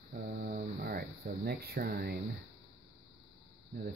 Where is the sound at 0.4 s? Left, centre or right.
Right.